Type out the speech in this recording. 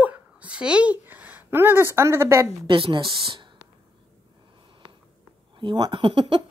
See? None of this under the bed business. You want...